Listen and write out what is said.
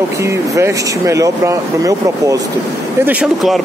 O que veste melhor para o meu propósito. E deixando claro.